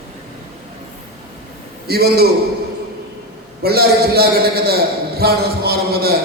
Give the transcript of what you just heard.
ಈ ಒಂದು ಬಳ್ಳಾರಿ ಜಿಲ್ಲಾ ಘಟಕದ ಉದ್ಘಾಟನಾ ಸಮಾರಂಭದ.